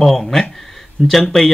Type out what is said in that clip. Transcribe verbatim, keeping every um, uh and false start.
បងណាអញ្ចឹងពេល។